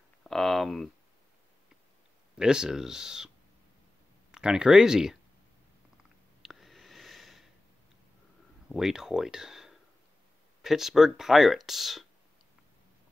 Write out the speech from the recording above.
This is kind of crazy. Waite Hoyt. Pittsburgh Pirates.